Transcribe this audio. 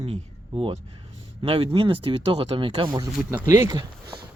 Вот. На відмінності від того, там яка може бути наклейка.